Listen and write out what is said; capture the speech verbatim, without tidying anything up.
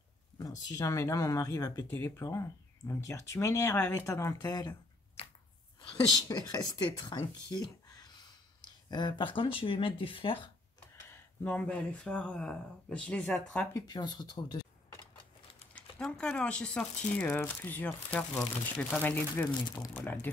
Non, si j'en mets là, mon mari va péter les plombs. Il va me dire, tu m'énerves avec ta dentelle. Je vais rester tranquille. Euh, par contre, je vais mettre des fleurs. Bon, ben, les fleurs, euh, je les attrape et puis on se retrouve dessus. Donc, alors, j'ai sorti euh, plusieurs fleurs. Bon, ben, je vais pas mettre les bleus, mais bon, voilà, des